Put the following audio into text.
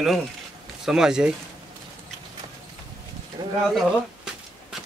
नु समझ जाई। का होता हो?